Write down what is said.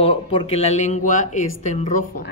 Porque la lengua está en rojo.